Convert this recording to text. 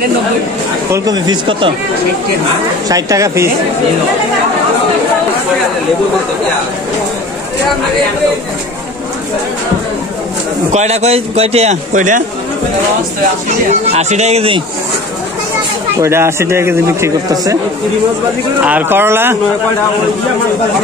ফুলকপি পিস কত? 60 টাকা পিস। কয়টা কয়টা কয়টা? 80 টাকা কেজি। কয়টা 80 টাকা কেজি বিক্রি করতেছে। আর করলা?